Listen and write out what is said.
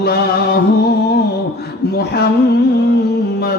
আল্লাহু মুহাম্মাদুর।